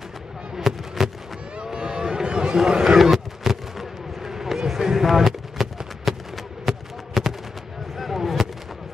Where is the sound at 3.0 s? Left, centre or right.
Centre.